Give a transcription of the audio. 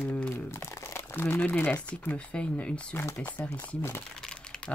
Le nœud de l'élastique me fait une surépaisseur ici, mais bon.